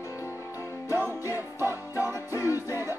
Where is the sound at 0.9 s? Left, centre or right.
Right.